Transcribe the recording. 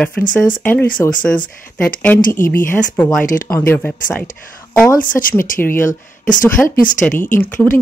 References and resources that NDEB has provided on their website. All such material is to help you study, including